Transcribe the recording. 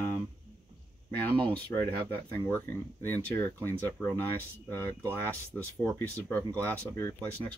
Man, I'm almost ready to have that thing working. The interior cleans up real nice. Glass, those 4 pieces of broken glass I'll be replaced next.